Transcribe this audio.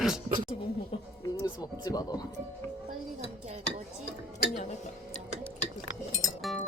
못 먹어. 음료수 먹지 마 너. 빨리 감기 할 거지? 아니, 안 할 거야.